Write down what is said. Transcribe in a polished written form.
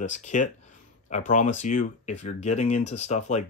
This kit. I promise you, if you're getting into stuff like